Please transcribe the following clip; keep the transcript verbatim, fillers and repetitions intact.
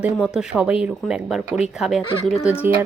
মতো সবাই এরকম একবার করেই খাবে, এত দূরে তো যে আর।